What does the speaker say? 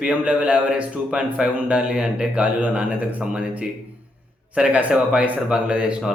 PM level average 2.5 ఉండాలి అంటే గాలిలో నాణ్యతకు సంబంధించి. సరే, కాసేపు పాకిస్తాన్ బంగ్లాదేశ్.